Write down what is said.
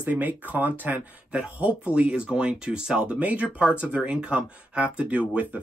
They make content that hopefully is going to sell. The major parts of their income have to do with the